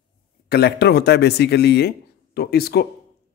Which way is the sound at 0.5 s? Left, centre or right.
Left.